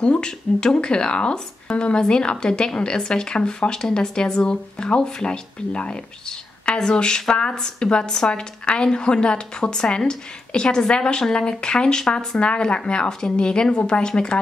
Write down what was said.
Gut dunkel aus. Wollen wir mal sehen, ob der deckend ist, weil ich kann mir vorstellen, dass der so grau vielleicht bleibt. Also schwarz überzeugt 100%. Ich hatte selber schon lange keinen schwarzen Nagellack mehr auf den Nägeln, wobei ich mir gerade